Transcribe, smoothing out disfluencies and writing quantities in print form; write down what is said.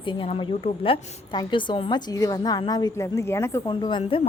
நம்ம யூடியூப்பில். Thank you so much. இது வந்து அண்ணா வீட்டிலேருந்து எனக்கு கொண்டு வந்து.